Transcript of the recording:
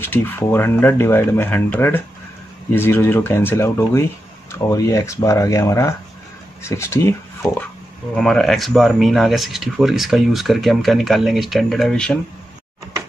6400 divide में 100, ये 0 0 cancel out हो गई और ये एक्स बार आ गया हमारा 64। तो हमारा एक्स बार मीन आ गया 64। इसका यूज़ करके हम क्या निकाल लेंगे, स्टैंडर्ड डेविएशन।